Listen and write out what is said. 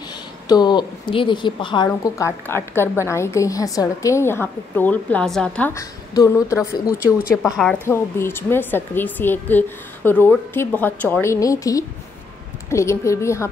तो ये देखिए पहाड़ों को काट काट कर बनाई गई हैं सड़कें। यहाँ पे टोल प्लाज़ा था, दोनों तरफ ऊंचे ऊंचे पहाड़ थे और बीच में सकरी सी एक रोड थी, बहुत चौड़ी नहीं थी लेकिन फिर भी यहाँ।